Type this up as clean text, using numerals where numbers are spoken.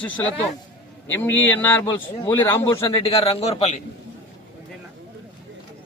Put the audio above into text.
శిష్యులతో ఎంఈఎన్ఆర్ బుల్స్ మూలి రాంభూషణ్ రెడ్డి గారు, రంగోర్పల్లి.